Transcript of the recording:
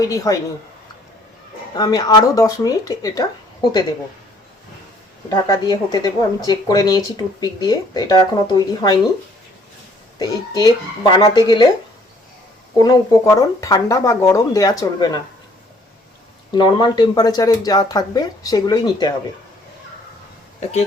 তৈরি হয়নি। আমি আরও 10 মিনিট এটা হতে দেব, ঢাকা দিয়ে হতে দেব। আমি চেক করে নিয়েছি টুথপিক দিয়ে, তো এটা এখনও তৈরি হয়নি। তো এই কেক বানাতে গেলে কোনো উপকরণ ঠান্ডা বা গরম দেয়া চলবে না, নর্মাল টেম্পারেচারে যা থাকবে সেগুলোই নিতে হবে। কেক।